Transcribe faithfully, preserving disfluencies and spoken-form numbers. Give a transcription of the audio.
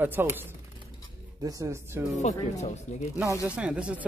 A toast. This is to. Fuck your toast, nigga. No, I'm just saying. This is to.